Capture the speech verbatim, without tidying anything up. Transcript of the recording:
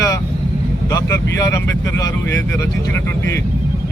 Doctor BR Ambedkar గారు ఏదైతే రచించినటువంటి.